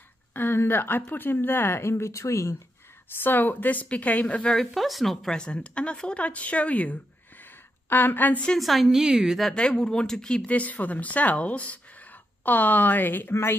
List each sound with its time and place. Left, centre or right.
0.3 s speech: left
3.2 s speech: left; by 4.6 s centre
4.7 s a woman's voice: centre; by 8.5 s left
8.5 s a woman's voice: centre
9.4 s speech: centre; by 13.3 s left
13.3 s speech: left